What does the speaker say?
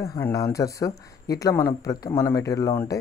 And answers ఇట్లా మన మెటీరియల్లో ఉంటాయి.